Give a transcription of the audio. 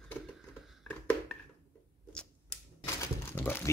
We've got